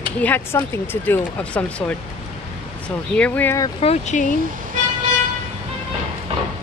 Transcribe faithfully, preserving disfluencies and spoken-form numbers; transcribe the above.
He had something to do of some sort. So here we are approaching.